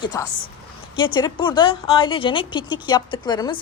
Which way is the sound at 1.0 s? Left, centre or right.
Centre.